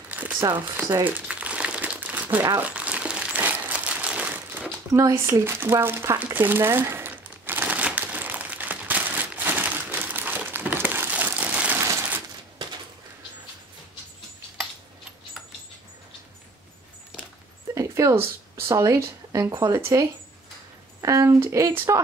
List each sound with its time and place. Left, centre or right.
0.1 s crumpling: centre
0.6 s speech: right
1.2 s crumpling: centre
5.4 s speech: right
6.3 s crumpling: right
11.8 s a sound: right
17.7 s a sound: right
19.5 s speech: right